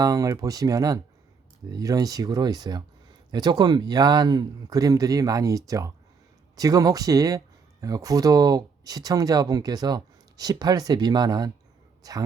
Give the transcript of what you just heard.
보시면은 이런 식으로 있어요. 조금 야한 그림들이 많이 있죠. 지금 혹시 구독 시청자분께서 18세 미만은